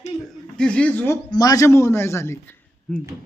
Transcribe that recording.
तिची झोप माझ्यामुळं नाही झाली.